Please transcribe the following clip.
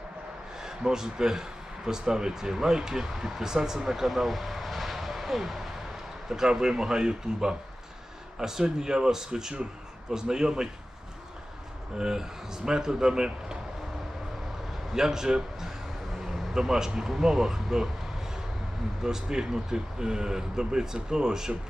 Можете поставити лайки, підписатися на канал. Ну, така вимога Ютуба. А сьогодні я вас хочу познайомити з методами, як же в домашніх умовах достигнути, добитися того, щоб